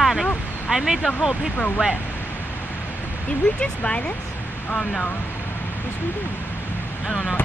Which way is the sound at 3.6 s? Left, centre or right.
Left.